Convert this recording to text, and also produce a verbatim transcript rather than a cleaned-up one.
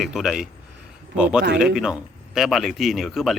ขตัวใด บอกบ่ถือได้พี่น้อง แต่บ้านเลขที่นี่ก็คือบ้าน